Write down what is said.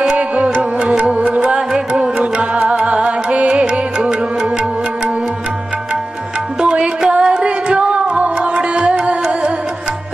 Waheguru Waheguru Waheguru. दोय कर जोड़।